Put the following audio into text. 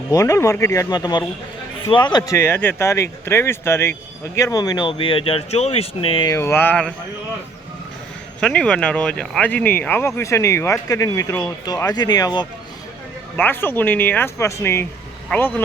Gondal market યાર્ડમાં તમારું સ્વાગત છે. આજે તારીખ 23 તારીખ 11મો મહિનો 2024ને વાર શનિવારના રોજ આજની આવક વિશેની વાત કરીને મિત્રો, તો આજની આવક 1200 ગુણીની આસપાસની આવક.